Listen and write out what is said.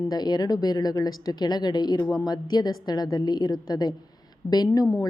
ಎರಡು ಬೆರಳುಗಳಷ್ಟು ಕೆಳಗಡೆ ಇರುವ ಮಧ್ಯದ ಸ್ಥಳದಲ್ಲಿ ಇರುತ್ತದೆ. ಬೆನ್ನುಮೂಳೆ.